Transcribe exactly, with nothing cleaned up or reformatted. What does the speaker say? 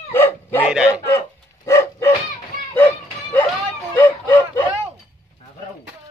មេដែរ។